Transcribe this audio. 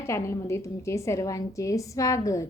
चॅनलमध्ये तुमचे सर्वांचे स्वागत.